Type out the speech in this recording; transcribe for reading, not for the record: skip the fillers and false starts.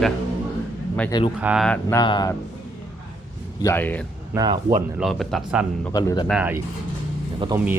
นะ ไม่ใช่ลูกค้าหน้า ใหญ่หน้าอ้วนเราไปตัดสั้นมันก็เหลือแต่หน้าอีก ก็ต้องมี